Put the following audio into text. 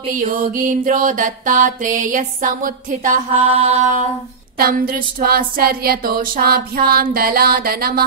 योगीन्द्रो दत्तात्रेयः समुत्थितः। तं दृष्ट्वाश्चर्यतोषाभ्यां दलादनमः।